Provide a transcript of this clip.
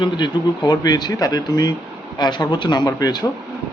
পর্যন্ত যেটুকু খবর পেয়েছি তাতে তুমি সর্বোচ্চ নাম্বার পেয়েছো।